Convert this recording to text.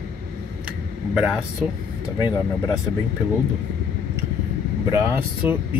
Braço, tá vendo? Meu braço é bem peludo. Braço.